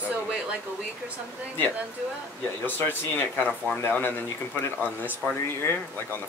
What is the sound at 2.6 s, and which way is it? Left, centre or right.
Speech, left.